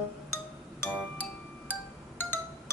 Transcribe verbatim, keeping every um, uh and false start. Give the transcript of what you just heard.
(no speech)